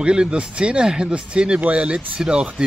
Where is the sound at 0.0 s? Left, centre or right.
Centre.